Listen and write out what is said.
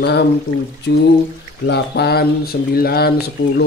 6, 7, 8, 9, 10.